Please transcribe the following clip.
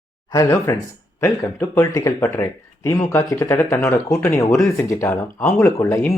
Hello friends, welcome to political Pattarai. திமுக கிட்டத்தட்ட தன்னோட கூட்டணியை உறுதி செஞ்சிட்டாலும் அவங்களுக்குள்ள இன்னும்